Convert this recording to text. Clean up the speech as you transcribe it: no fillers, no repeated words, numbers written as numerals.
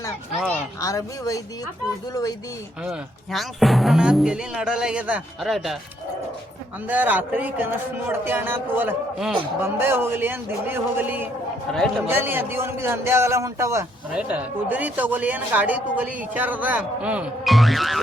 ಅರಬಿ ವೈದಿ, ಕೂದಲು ವೈದಿ. ಹ್ಯಾಂಗ್ ಸುಟ್ಟಣ ತಲಿ ನಡಲಾಗ್ಯದ. ರೈಟ. ಅಂದ ರಾತ್ರಿ ಕನಸು ನೋಡ್ತಿ ಅಣ್ಣ ತೋಲ. ಬೊಂಬೆ ಹೋಗಲಿ ಏನ್ ದಿಲ್ಲಿ ಹೋಗಲಿ. ರೈಟ್. ಮುಂಜಾನೆ ಎದ್ದಿವನ್ ಬಿ ದಂಧೆ ಆಗಲ್ಲ ಹೊಂಟವ. ರೈಟ. ಕುದುರಿ ತಗೊಲಿ ಏನ್ ಗಾಡಿ ತಗೊಲಿ ವಿಚಾರದ.